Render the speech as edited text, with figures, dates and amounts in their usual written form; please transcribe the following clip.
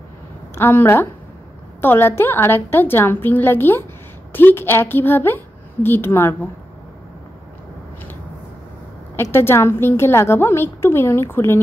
আমরা তলাতে আর একটা জাম্পিং লাগিয়ে ঠিক একইভাবে গিট মারব। একটা জাম্পরিংকে লাগাবো। আমি একটু বিনুনি খুলে।